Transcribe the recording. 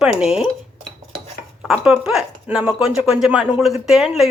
பண்ணி அப்பப்போ நம்ம கொஞ்சம் கொஞ்சமாக, உங்களுக்கு தேனில்.